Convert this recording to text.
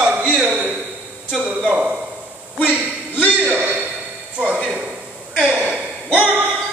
Yielded to the Lord. We live for him and work.